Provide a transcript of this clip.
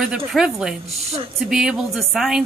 The privilege to be able to sign.